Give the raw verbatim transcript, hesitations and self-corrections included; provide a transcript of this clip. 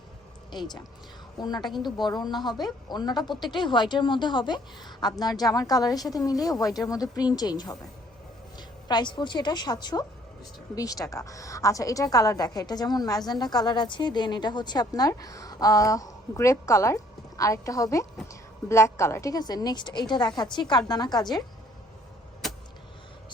এই যা ওড়নাটা কিন্তু বড় ওড়না হবে। ওড়নাটা প্রত্যেকটাই হোয়াইটের মধ্যে হবে, আপনার জামার কালারের সাথে মিলিয়ে হোয়াইটের মধ্যে প্রিন্ট চেঞ্জ হবে। প্রাইস পড়ছে এটা সাতশো বিশ টাকা। আচ্ছা, এটার কালার দেখা, এটা যেমন ম্যাজেন্ডা কালার আছে, দেন এটা হচ্ছে আপনার গ্রেপ কালার, আরেকটা হবে ব্ল্যাক কালার, ঠিক আছে? নেক্সট এইটা দেখাচ্ছি কারদানা কাজের।